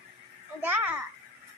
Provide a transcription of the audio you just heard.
Da.